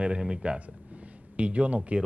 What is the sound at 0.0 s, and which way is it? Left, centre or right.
Speech, right.